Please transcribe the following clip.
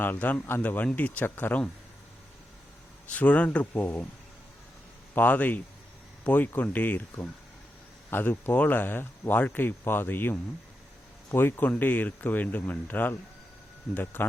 தான் அந்த வண்டி சக்கரம் சுழன்று போகும், பாதை போய்க்கொண்டே இருக்கும். அதுபோல வாழ்க்கை பாதையும் போய்க்கொண்டே இருக்க வேண்டுமென்றால் இந்த.